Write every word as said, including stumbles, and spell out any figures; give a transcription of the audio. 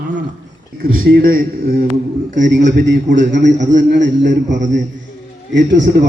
കാണണം. കൃഷിയുടെ ഏഹ്, കാര്യങ്ങളെപ്പറ്റി കൂടുതൽ, കാരണം അത് തന്നെയാണ് എല്ലാവരും പറഞ്ഞ് ഏറ്റവും.